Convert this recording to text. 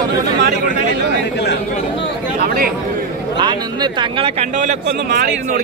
അവിടെ ആ നിന്ന് തങ്ങളെ കണ്ടോലൊക്കെ ഒന്ന് മാറിയിരുന്നു.